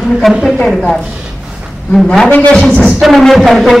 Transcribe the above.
కనిపెట్టాడు కాదు, ఈ నావిగేషన్ సిస్టమ్ అనేది కనిపెట్టాడు.